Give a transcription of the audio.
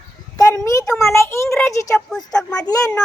तर मी तुम्हाला इंग्रजीच्या पुस्तकमधले.